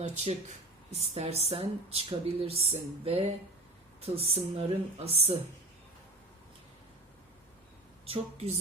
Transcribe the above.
Açık, istersen çıkabilirsin ve tılsımların ası. Çok güzel.